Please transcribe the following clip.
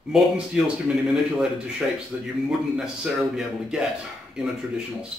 Modern steels can be manipulated to shapes that you wouldn't necessarily be able to get in a traditional